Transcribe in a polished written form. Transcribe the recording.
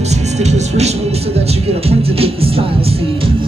Stick this ritual so that you get acquainted with the style. See.